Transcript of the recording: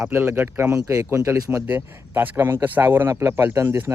आपल्याला गट क्रमांक 39मध्ये तास क्रमांक 6वरून आपला पलताना दिसणार.